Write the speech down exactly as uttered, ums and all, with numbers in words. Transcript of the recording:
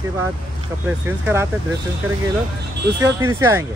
के बाद कपड़े चेंज कराते, ड्रेस चेंज करेंगे ये लोग, उसके बाद फिर से आएंगे।